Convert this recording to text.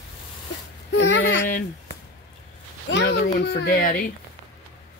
And then another one for Daddy.